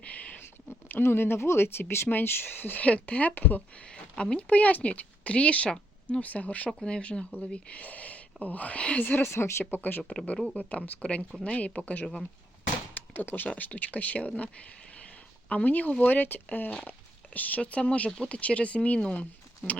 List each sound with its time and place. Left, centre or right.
0.0 s a sound: left
0.7 s speech: left
2.0 s speech: left
2.8 s speech: left
4.2 s speech: left
9.2 s speech: left
9.7 s speech: left
10.3 s speech: centre
10.6 s speech: left
12.9 s a sound: left
13.5 s speech: left